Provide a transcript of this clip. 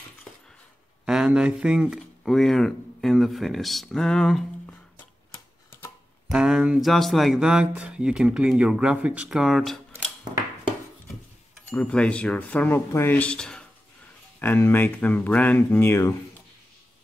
And I think we're in the finish now. And just like that, you can clean your graphics card, replace your thermal paste, and make them brand new.